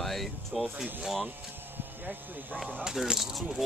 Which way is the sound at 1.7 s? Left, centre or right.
Right.